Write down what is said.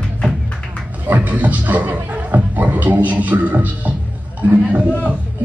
Aquí está, para todos ustedes, Grupo.